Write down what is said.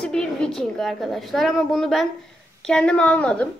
Bir Viking arkadaşlar ama bunu ben kendim almadım.